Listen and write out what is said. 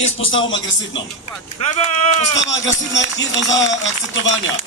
Jest postawą agresywną. Postawa agresywna jest nie do zaakceptowania.